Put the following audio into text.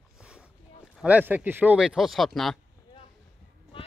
Ha lesz egy kis lóvét, hozhatná.